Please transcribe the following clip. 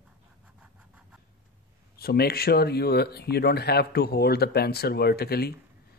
So make sure you don't have to hold the pencil vertically.